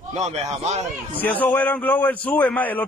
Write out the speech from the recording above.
No, hombre, jamás. Si eso fuera un globo, él sube, mae. El